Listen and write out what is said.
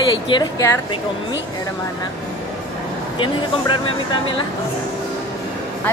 Y quieres quedarte con mi hermana, tienes que comprarme a mí también las cosas.